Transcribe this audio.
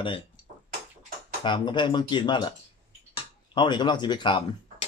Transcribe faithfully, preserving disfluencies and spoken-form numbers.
นี่ ข้ามกำแพงเมืองจีนมาล่ะ เฮานี่กำลังสิไปข้าม